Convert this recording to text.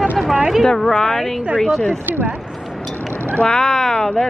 The riding breeches. Wow, they're